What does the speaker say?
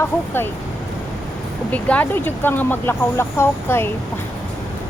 Kay obligado jud ka nga maglakaw-lakaw kay.